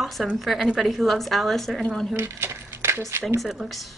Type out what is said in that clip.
Awesome for anybody who loves Alice or anyone who just thinks it looks